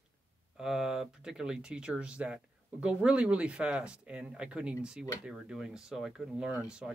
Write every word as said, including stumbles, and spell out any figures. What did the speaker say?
uh, particularly teachers that would go really, really fast, and I couldn't even see what they were doing, so I couldn't learn. So I